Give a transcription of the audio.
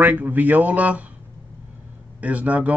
Frank Viola is now going.